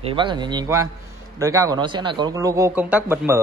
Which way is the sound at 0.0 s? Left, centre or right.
Centre.